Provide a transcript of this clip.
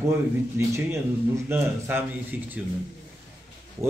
Какой вид лечения нужно самый эффективный?